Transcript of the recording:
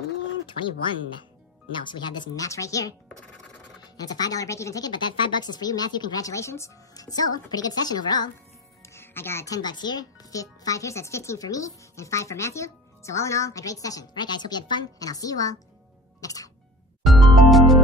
And 21. No, so we have this match right here. And it's a $5 break-even ticket, but that $5 is for you, Matthew. Congratulations. So, pretty good session overall. I got $10 here, 5 here, so that's 15 for me, and 5 for Matthew. So all in all, a great session. All right, guys, hope you had fun, and I'll see you all next time.